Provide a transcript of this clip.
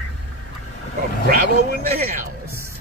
Oh, Bravo in the house.